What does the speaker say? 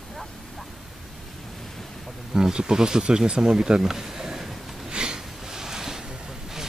No to po prostu coś niesamowitego.